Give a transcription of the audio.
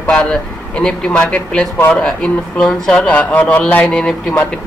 NFT marketplace for influencer on online NFT market.